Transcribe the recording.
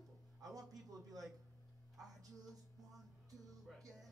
I want people to be like, I just want to get.